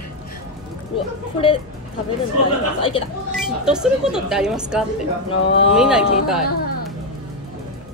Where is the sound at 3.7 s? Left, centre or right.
Centre.